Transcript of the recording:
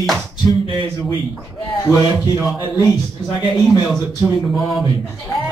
Least 2 days a week working on, at least, because I get emails at 2 in the morning.